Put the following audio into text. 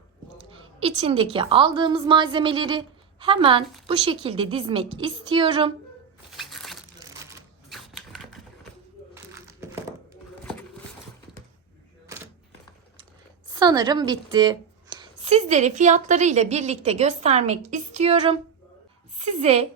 İçindeki aldığımız malzemeleri hemen bu şekilde dizmek istiyorum. Sanırım bitti. Sizlere fiyatlarıyla birlikte göstermek istiyorum. Size